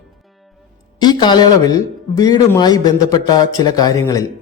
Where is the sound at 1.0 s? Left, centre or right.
Centre.